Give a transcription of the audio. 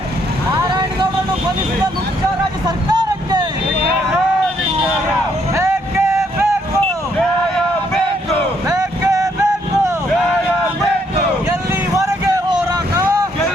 ನಾರಾಯಣಗೌಡರನ್ನು ಬಂಧಿಸಿದ ಲುಚ್ಚ ರಾಜ್ಯ ಸರ್ಕಾರಕ್ಕೆ ಬೇಕೇ ಬೇಕು, ಬೇಕೇ ಬೇಕು. ಎಲ್ಲಿವರೆಗೆ ಹೋರಾಟ?